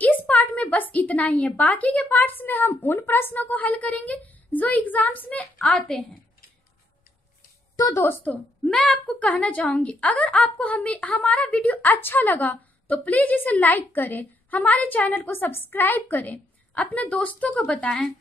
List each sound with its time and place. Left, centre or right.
0.0 s a woman's voice: left
7.9 s a woman's voice: left
8.6 s a woman's voice: centre